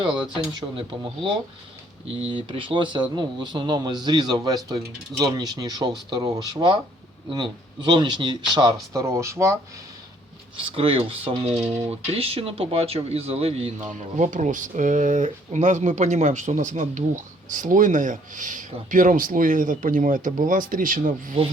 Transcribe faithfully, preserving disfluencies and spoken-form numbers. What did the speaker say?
Але це нічого не помогло. І прийшлося, ну, в основному зрізав весь той зовнішній шов старого шва, ну, зовнішній шар старого шва, вскрив саму тріщину, побачив і залив її наново. Вопрос. Э, у нас мы понимаем, что у нас она двухслойная. Да. В первом слое, я так понимаю, это была трещина, во.